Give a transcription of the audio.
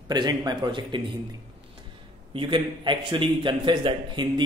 Present my project in Hindi. You can actually confess that Hindi.